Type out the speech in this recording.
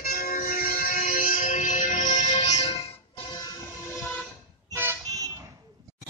(no speech)